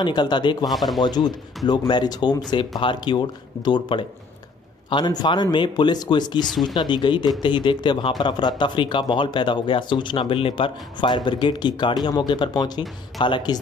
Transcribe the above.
निकलता देख वहां पर मौजूद लोग मैरिज होम से बाहर की ओर दौड़ पड़े। आनन फानन में पुलिस को इसकी सूचना दी गई। देखते ही देखते वहां पर अफरा तफरी का माहौल पैदा हो गया। सूचना मिलने पर फायर ब्रिगेड की गाड़ियां मौके पर पहुंची। हालांकि इस